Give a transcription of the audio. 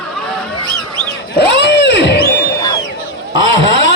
ఏయ్! ఆహా!